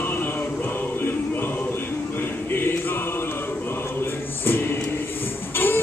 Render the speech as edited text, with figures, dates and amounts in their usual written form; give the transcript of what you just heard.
On a rolling, rolling, when he's on a rolling sea.